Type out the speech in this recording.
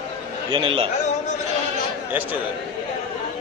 ಏನಿಲ್ಲ. ಎಷ್ಟಿದೆ?